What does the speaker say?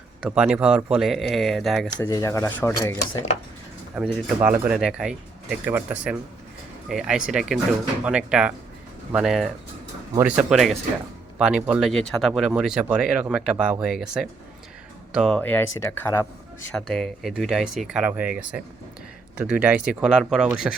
তো পানি পাওয়ার ফলে দেখা গেছে যে জায়গাটা শর্ট হয়ে গেছে। আমি যদি একটু ভালো করে দেখাই, দেখতে পারতেছেন এই আইসিটা কিন্তু অনেকটা মানে মরিচা পড়ে গেছে, পানি পড়লে যে ছাতা পরে মরিচা পড়ে এরকম একটা ভাব হয়ে গেছে। তো এই আইসিটা খারাপ, সাথে এই দুইটা আইসি খারাপ হয়ে গেছে। তো দুইটা আইসি খোলার পর অবশ্য।